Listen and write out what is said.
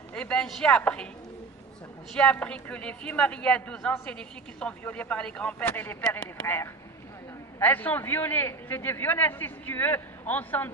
Eh bien, j'ai appris que les filles mariées à 12 ans, c'est les filles qui sont violées par les grands-pères et les pères et les frères. Elles sont violées, c'est des viols incestueux, on s'en.